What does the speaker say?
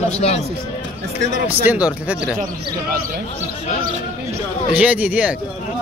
60 دور 3 دراهم. الجديد ياك.